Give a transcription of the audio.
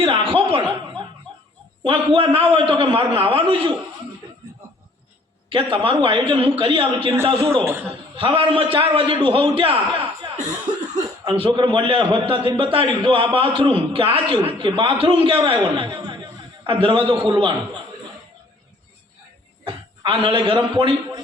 રાખો, પણ હું કુવા ના હોય તો કે મારે નાવાનું શું? કે તમારું આયોજન હું કરી આલું, ચિંતા છોડો. સવારમાં 4 વાગે ડોહો ઉઠ્યા અને છોકરો મોલ્યા હોતા થઈને બતાડ્યું, જો આ બાથરૂમ. કે આ કેવું? કે બાથરૂમ કહેવાય ને, આ દરવાજો ખોલવાનો, આ નળે ગરમ પાણી.